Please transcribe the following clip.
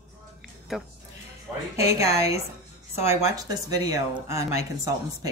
Go. Hey guys, so I watched this video on my consultant's page.